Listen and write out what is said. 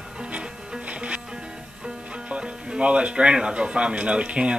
And while that's draining, I'll go find me another can.